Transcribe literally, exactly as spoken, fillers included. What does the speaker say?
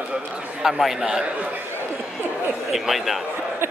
I might not. You might not.